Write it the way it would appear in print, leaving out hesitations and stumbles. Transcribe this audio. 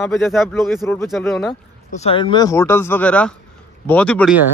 यहाँ पे जैसे आप लोग इस रोड पे चल रहे हो ना, तो साइड में होटल्स वगैरह बहुत ही बढ़िया हैं।